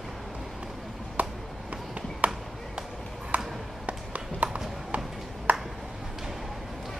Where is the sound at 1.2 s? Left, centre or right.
Right.